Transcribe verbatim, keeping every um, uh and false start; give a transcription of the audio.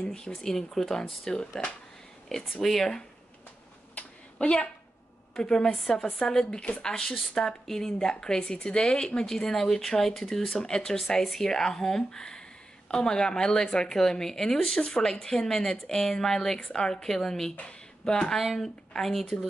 He was eating croutons too. That it's weird. But yeah, prepare myself a salad because I should stop eating that crazy. Today, Majid and I will try to do some exercise here at home. Oh my god, my legs are killing me. And it was just for like ten minutes and my legs are killing me. But I'm I need to lose.